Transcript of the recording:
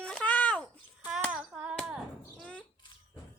ข้าว ค่ะ ค่ะ